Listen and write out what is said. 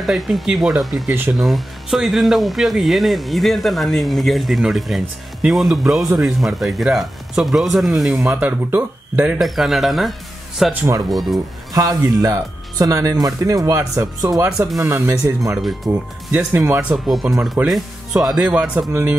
Typing keyboard application. So ಇದರಿಂದ ಉಪಯೋಗ ಏನೇನು ಇದೆ ಅಂತ ನಾನು ನಿಮಗೆ ಹೇಳ್ತೀನಿ ನೋಡಿ ಫ್ರೆಂಡ್ಸ್. ನೀವೊಂದು ಬ್ರೌಸರ್ ಯೂಸ್ ಮಾಡ್ತಾ ಇದ್ದೀರಾ, ಸೊ ಬ್ರೌಸರ್ನಲ್ಲಿ ನೀವು ಮಾತಾಡ್ಬಿಟ್ಟು ಡೈರೆಕ್ಟಾಗಿ ಕನ್ನಡನ ಸರ್ಚ್ ಮಾಡ್ಬೋದು. ಹಾಗಿಲ್ಲ, ಸೊ ನಾನೇನು ಮಾಡ್ತೀನಿ, ವಾಟ್ಸಪ್. ಸೊ ವಾಟ್ಸಪ್ನ ನಾನು ಮೆಸೇಜ್ ಮಾಡಬೇಕು. ಜಸ್ಟ್ ನಿಮ್ಮ ವಾಟ್ಸಪ್ ಓಪನ್ ಮಾಡ್ಕೊಳ್ಳಿ. ಸೊ ಅದೇ ವಾಟ್ಸಪ್ನಲ್ಲಿ ನೀವು